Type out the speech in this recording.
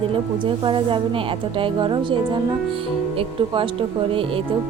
দিলে পুজোই করা যাবে না, এতটাই গরম। সেই জন্য একটু কষ্ট করে এই তো।